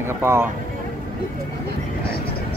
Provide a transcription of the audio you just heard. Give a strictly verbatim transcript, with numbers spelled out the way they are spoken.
Singapore.